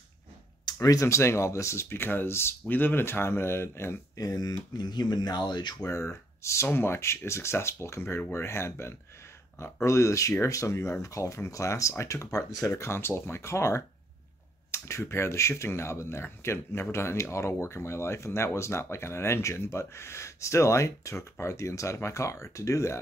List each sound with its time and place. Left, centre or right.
0.7 s speech: left
4.2 s speech: left
5.9 s speech: left